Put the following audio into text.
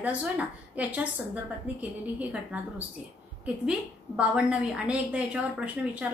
जो आहे ना, याच्या संदर्भातली केलेली ही घटना दुरुस्ती आहे. कितवी? 52वी. आणि एकदा याच्यावर प्रश्न विचारला.